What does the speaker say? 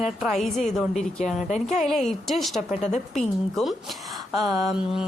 Try ചെയ്തുകൊണ്ടിരിക്കുകയാണ് കേട്ടോ. എനിക്ക് അതിൽ ഏറ്റവും ഇഷ്ടപ്പെട്ടത് പിങ്കും.